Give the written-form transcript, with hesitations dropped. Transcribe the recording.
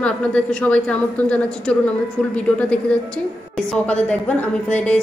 আপনাদেরকে সবাইকে আমন্ত্রণ জানাচ্ছি। চলুন আমরা ফুল ভিডিওটা দেখে যাচ্ছি, সহকারে দেখবেন। আমি ফ্রাইড রাইস।